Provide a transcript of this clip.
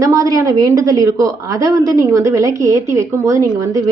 மாதிரியான வேண்டுதல் இருக்கோ அதை வந்து நீங்கள் வந்து விளக்கு ஏற்றி வைக்கும்போது நீங்கள் வந்து.